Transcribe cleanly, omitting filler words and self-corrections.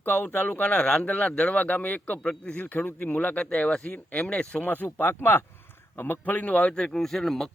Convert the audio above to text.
કુંકાવાવ તાલુકાના રાંદલના દડવા ગામે એક પ્રગતિશીલ ખેડૂતની મુલાકાતે આવ્યા છીએ. એમણે ચોમાસું પાકમાં મગફળીનું વાવેતર કર્યું છે અને.